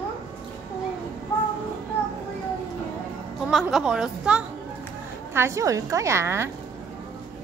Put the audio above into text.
도망가 버렸어? 다시 올 거야.